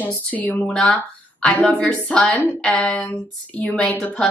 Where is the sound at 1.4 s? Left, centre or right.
Centre.